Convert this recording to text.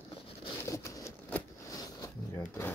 You got the